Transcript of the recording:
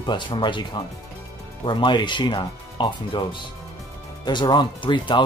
Koopas from Rajikon, where Mighty Sheena often goes. There's around 3,000